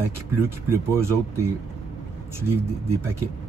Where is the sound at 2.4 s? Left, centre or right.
Centre.